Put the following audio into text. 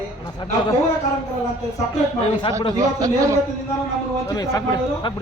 ನಾವು ಪೌರ ಕಾರ್ಮಿಕರಲ್ಲ ಅಂತ ಸಪರೇಟ್ ಮಾಡಿ ಇವತ್ತು ನೇರಗತಿಯಿಂದ ನಮ್ಮನ್ನು ವಂಚಿತರಾಗಿ ಮಾಡಿದ್ರು.